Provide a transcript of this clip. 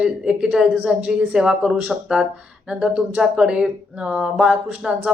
41 दिवसांची ही सेवा करू शकतात. नंतर तुमच्याकडे बाळकृष्णांचा.